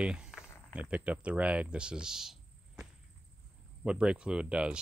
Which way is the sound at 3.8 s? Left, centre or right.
Centre.